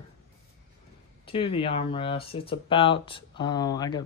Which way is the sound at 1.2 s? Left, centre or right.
Centre.